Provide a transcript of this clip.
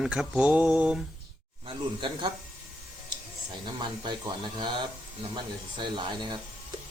ครับผม มาลุ้นกันครับ ใส่น้ำมันไปก่อนนะครับ น้ำมันก็สิใส่หลายนะครับ